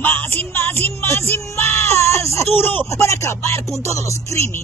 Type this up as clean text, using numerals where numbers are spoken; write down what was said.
Más y más y más y más duro para acabar con todos los criminales.